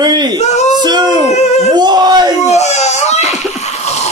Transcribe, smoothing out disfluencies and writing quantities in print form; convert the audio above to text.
3, 2, 1!